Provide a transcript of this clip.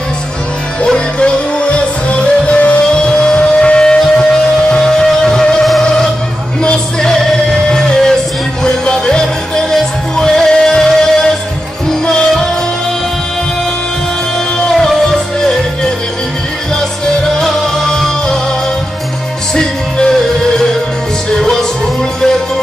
Hoy todo es soledad. No sé si vuelvo a verte después. No sé qué de mi vida será sin el lucero azul de tu.